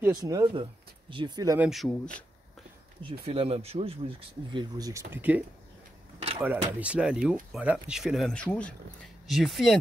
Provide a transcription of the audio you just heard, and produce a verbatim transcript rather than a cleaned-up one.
Pièce neuve, j'ai fait la même chose. J'ai fait la même chose, je, vous, je vais vous expliquer. Voilà, la vis là, elle est où? Voilà, j'ai fait la même chose. J'ai fait un